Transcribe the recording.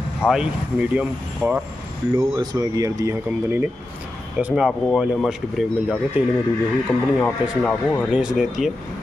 High, medium और लो इसमें gear दिए हैं कंपनी ने। इसमें आपको oil immersed break मिल जाते हैं, तेल में डूबे हुई। कंपनी यहाँ पे इसमें आपको रेस देती है।